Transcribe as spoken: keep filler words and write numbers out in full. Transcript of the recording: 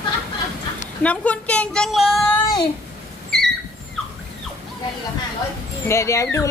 น้ำคุณเก่งจังเลย เดี๋ยวเดี๋ยวดู